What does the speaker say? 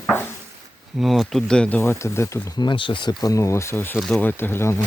Ну а тут де, давайте, де тут менше сипанулося, ось давайте глянемо.